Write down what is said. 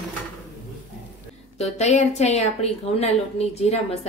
તો તૈયાર છે અહીંયા આપણી ઘઉંના લોટની જીરા મસાલા.